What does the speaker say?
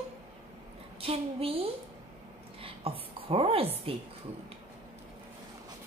Can we? Of course they could.